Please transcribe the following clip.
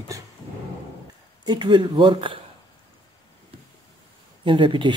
It will work in repetition.